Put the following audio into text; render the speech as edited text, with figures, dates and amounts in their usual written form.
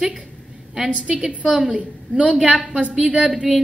Stick and stick it firmly. No gap must be there between.